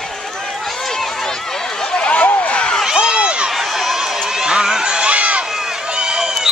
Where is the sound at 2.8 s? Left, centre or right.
Centre.